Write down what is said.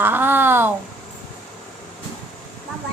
Wow.